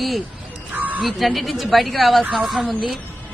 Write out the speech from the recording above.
వీటన్నిటి నుంచి బయటికి రావాల్సిన అవసరం ఉంది.